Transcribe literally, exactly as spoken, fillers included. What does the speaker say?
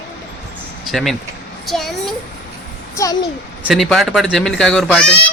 ஜமீன். ஜமீன் ஜமீன். சரி, நீ பாட்டு பாடு. ஜமீனுக்காக ஒரு பாட்டு.